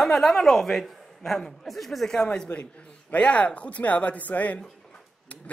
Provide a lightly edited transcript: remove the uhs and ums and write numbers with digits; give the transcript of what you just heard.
למה לא עובד? למה? אז יש בזה כמה הסברים. והיה, חוץ מאהבת ישראל,